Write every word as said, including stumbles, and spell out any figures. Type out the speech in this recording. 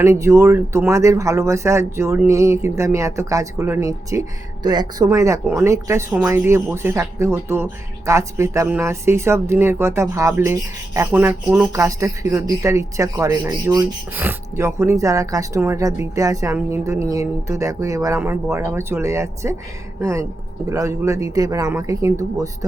মানে জোর, তোমাদের ভালোবাসা জোর নিয়েই কিন্তু আমি এত কাজগুলো নিচ্ছি। তো এক সময় দেখো অনেকটা সময় দিয়ে বসে থাকতে হতো, কাজ পেতাম না। সেই সব দিনের কথা ভাবলে এখন আর কোনো কাজটা ফেরত দিতে আর ইচ্ছা করে না। জোর যখনই যারা কাস্টমাররা দিতে আসে আমি কিন্তু নিয়ে নিই। তো দেখো এবার আমার বর আবার চলে যাচ্ছে, হ্যাঁ, ব্লাউজগুলো দিতে। এবার আমাকে কিন্তু বসতে।